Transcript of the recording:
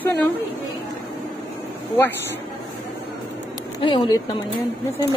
Ano? Wash. Ay, ang liit naman yan. Nasaan?